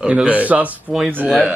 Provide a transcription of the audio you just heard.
You know, sus points left.